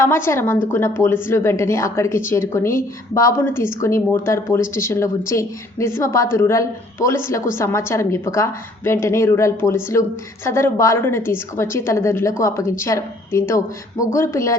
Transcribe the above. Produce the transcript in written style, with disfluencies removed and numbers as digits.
సమాచారం అందుకున్న పోలీసులు వెంటనే అక్కడికి చేరుకుని బాబును తీసుకుని మోర్తాడ్ పోలీస్ స్టేషన్లో ఉంచి నిజామాబాద్ రూరల్ పోలీసులకు సమాచారం ఇవ్వగా వెంటనే రూరల్ పోలీసులు సదరు బాలుడిని తీసుకువచ్చి తల్లిదండ్రులకు అప్పగించారు. దీంతో ముగ్గురు పిల్లల